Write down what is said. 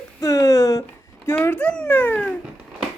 Çıktı. Gördün mü?